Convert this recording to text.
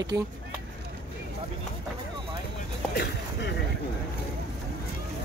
Hein?